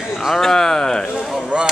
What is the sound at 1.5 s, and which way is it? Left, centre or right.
Speech, right.